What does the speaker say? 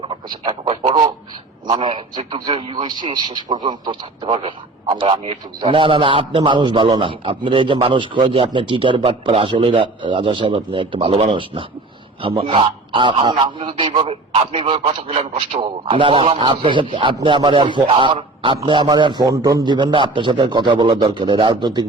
আমার কাছে টাকা পয়সা বড় মানে যেটুক যে ই হয়েছে শেষ পর্যন্ত থাকতে পারবে না। আমি এটুকু জানি। না না না, আপনি মানুষ ভালো না। আপনার এই যে মানুষ কয় যে আপনি চিটার বাটপার, আসলে রাজা সাহেব আপনি একটা ভালো মানুষ না। না, আপনি যদি এইভাবে কথা বলে আমি কষ্ট পাবো। না না, আপনার সাথে আপনি আমার আর ফোন টোন দিবেন না, আপনার সাথে আর কথা বলার দরকার নেই। রাজনৈতিক।